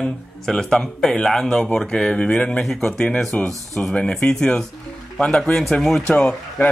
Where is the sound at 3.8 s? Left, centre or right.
Left.